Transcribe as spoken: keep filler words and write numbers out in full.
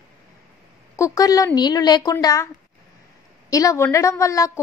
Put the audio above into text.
కుక్కర్లో నీళ్లు లేకుండా ఇలా ఉండడం వల్ల.